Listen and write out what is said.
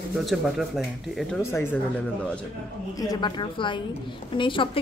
এটা হচ্ছে বাটারফ্লাই আংটি, এটারও সাইজ অ্যাভেলেবেল দেওয়া যাবে। এই যে বাটারফ্লাই, মানে সব থেকে।